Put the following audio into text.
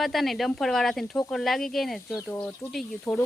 હતા ને ડમ્ફર વાળાથી ઠોકર લાગી ગઈ ને જો તો તૂટી ગયું થોડુંક.